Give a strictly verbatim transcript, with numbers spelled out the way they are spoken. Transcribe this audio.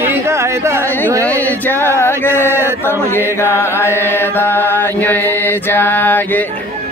गायदा न्योइ जागे तमगे गायदा न्योइ जागे।